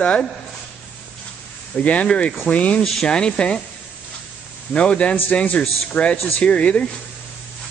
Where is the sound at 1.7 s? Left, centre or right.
Left.